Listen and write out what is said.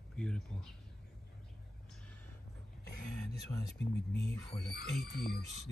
Beautiful. And this one has been with me for like 8 years.